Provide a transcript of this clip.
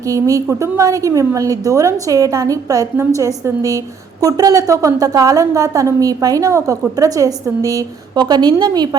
మీ కుటుంబానికి మిమ్మల్ని దూరం చేయటానికి ప్రయత్నం చేస్తుంది. కుట్రలతో కొంతకాలంగా తను మీ పైన ఒక కుట్ర చేస్తుంది. ఒక నింద మీ.